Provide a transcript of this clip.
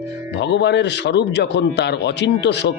ভগবানের স্বরূপ যখন তার অচিন্ত্য শক্তি।